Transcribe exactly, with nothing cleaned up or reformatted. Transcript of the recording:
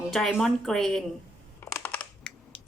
Diamond Grain.